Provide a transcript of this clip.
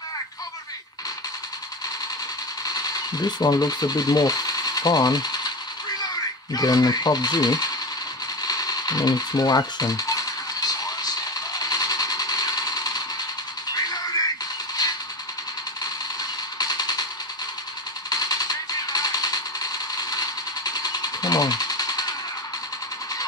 This one looks a bit more fun than PUBG. I mean, it's more action. Come on.